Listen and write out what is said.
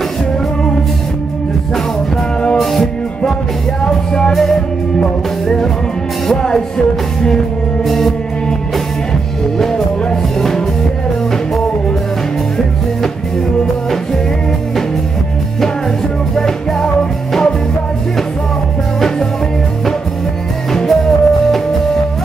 Shoes. Just how a lot of you from the outside in, but within, why should you? The little wrestlers getting older, hitting puberty, trying to break out all these rising strong parents are being properly ignored.